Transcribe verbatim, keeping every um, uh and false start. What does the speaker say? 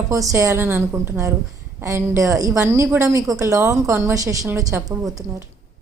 Propose చేయాలని అనుకుంటున్నారు. And ఇవన్నీ కూడా మీకు ఒక లాంగ్ కాన్వర్సేషన్లో చెప్పబోతున్నారు.